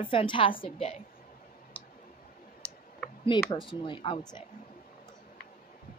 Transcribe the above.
A fantastic day. Me personally, I would say.